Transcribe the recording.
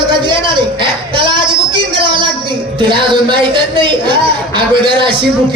कधी येणार आहे? हा? त्याला आधी बुकिंग करावं लागते. तुला अजून माहीतच नाही. अगोदर अशी बुकिंग.